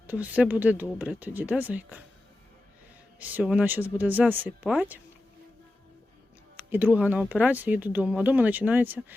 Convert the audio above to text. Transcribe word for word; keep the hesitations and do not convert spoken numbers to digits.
То все буде добре тоді, да, зайка? Все, вона зараз буде засипати. І друга на операцію, і додому. А дома починається.